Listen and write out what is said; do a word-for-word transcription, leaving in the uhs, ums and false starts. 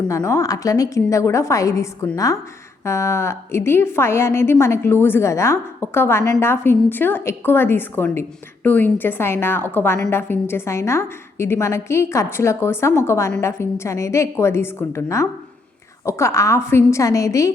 తీసుకున్నానో అట్లనే కింద కూడా ఫైవ్ తీసుకున్నా. ఇది ఫైవ్ అనేది మనకు లూజ్ కదా, ఒక one and half inch ఎక్కువ తీసుకోండి. టూ ఇంచెస్ అయినా ఒక one and half inches అయినా ఇది మనకి ఖర్చుల కోసం ఒక one and half inch అనేది ఎక్కువ తీసుకుంటున్నా. ఒక హాఫ్ ఇంచ్ అనేది.